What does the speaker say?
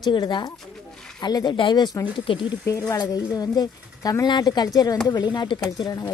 வச்சுக்கிடுதா அல்லது டைவர்ஸ் பண்ணிட்டு கட்டிக்கிட்டு பேர் வாழக. இது வந்து தமிழ்நாட்டு கல்ச்சர் வந்து வெளிநாட்டு கல்ச்சரான.